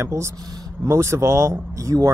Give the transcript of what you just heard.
Most of all, you are